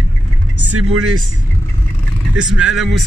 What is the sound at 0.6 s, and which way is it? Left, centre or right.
Speech, right.